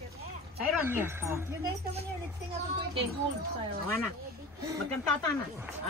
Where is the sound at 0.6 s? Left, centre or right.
Centre.